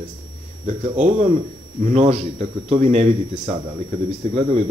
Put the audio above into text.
Dakle, ovo vam množi, dakle, to vi ne vidite sada, ali kada biste gledali od